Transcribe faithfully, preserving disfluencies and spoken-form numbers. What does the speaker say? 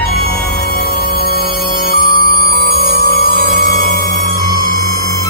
(no speech)